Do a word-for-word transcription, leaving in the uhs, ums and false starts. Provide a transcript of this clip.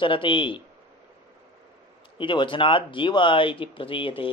ಚರತಿ ಇತಿ ವಚನಾತ್ ಜೀವ ಇತಿ ಪ್ರತೀಯತೆ.